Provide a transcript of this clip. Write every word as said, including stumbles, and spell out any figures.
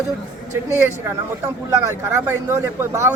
చట్నీ చేసిరన్న, మొత్తం పుల్లగా, అది ఖరాబ్ అయిందో లేకపోతే బాగుందో.